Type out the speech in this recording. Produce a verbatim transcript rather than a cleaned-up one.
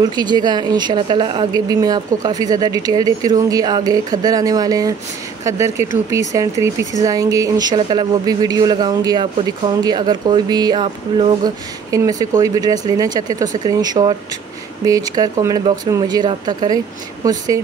कीजिएगा। इंशाअल्लाह ताला आगे भी मैं आपको काफ़ी ज़्यादा डिटेल देती रहूँगी। आगे खद्दर आने वाले हैं, खद्दर के two piece and three pieces आएंगे इंशाअल्लाह ताला, वो भी वीडियो लगाऊंगी, आपको दिखाऊंगी। अगर कोई भी आप लोग इनमें से कोई भी ड्रेस लेना चाहते तो स्क्रीनशॉट भेज कर कमेंट बॉक्स में मुझे राब्ता करें मुझसे।